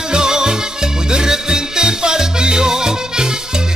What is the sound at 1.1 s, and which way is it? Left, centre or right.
Salsa music, centre.